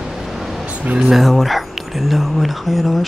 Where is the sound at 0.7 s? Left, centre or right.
Right.